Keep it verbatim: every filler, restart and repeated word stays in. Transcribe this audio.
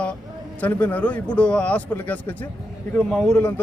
చనిపోయినారు. ఇప్పుడు హాస్పిటల్కి వేసుకొచ్చి ఇక్కడ మా ఊరిలో.